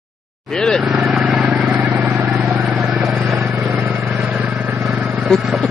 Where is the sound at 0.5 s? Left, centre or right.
Centre.